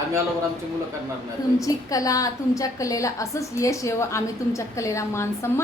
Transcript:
आम्ही आलो, आमची मुलं करणार नाही. तुमची कला, तुमच्या कलेला असंच यश येवं. आम्ही तुमच्या कलेला मान सन्मान.